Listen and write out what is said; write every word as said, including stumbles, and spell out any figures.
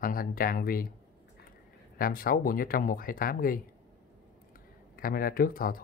Màn hình tràn viền, RAM sáu, bộ nhớ trong một hai tám gi ga bai. Camera trước thò.